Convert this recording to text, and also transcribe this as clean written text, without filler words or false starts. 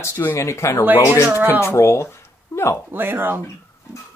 Doing any kind of rodent control. No. Laying around.